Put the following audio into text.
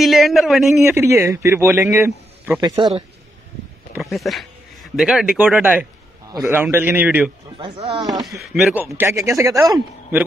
Cylinder बनेंगे फिर ये, फिर बोलेंगे प्रोफेसर प्रोफेसर। देखा डिकोडर आए राउंड की नई वीडियो। मेरे को क्या क्या कैसे कहता है वो? मेरे।